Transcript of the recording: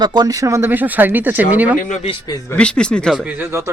বা কন্ডিশনের মাধ্যমে সব শাড়ি নিতে চাই মিনিমাম সর্বনিম্ন 20 পিস। 20 পিস নিতে হবে। যত।